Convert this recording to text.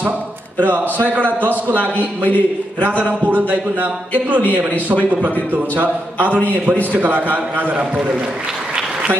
र 100 कडा 10को लागि मैले राजाराम पौडेल दाईको नाम एक्लो लिएँ भने सबैको प्रतिनिधित्व हुन्छ। आदरणीय वरिष्ठ कलाकार राजाराम पौडेल दाई।